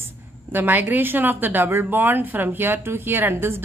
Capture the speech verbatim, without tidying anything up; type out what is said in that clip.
The migration of the double bond from here to here and this.